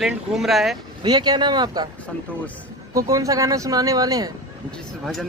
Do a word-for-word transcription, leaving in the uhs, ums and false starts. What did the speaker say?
घूम रहा है। भैया क्या नाम है आपका? संतोष। को कौन सा गाना सुनाने वाले हैं? जिस भजन।